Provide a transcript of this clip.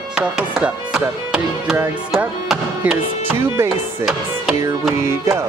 Shuffle, step, step, jig, drag, step. Here's two basics. Here we go.